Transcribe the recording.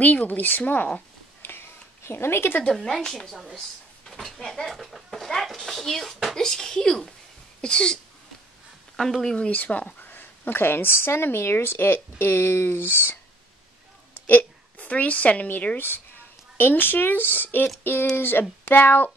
Unbelievably small. Here, let me get the dimensions on this. Man, that cube, this cube, it's just unbelievably small. Okay, in centimeters, it is 3 centimeters. Inches, it is about